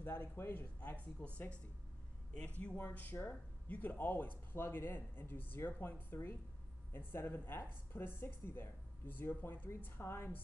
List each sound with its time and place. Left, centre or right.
0.0 s speech: left
1.2 s speech: centre
2.6 s speech: left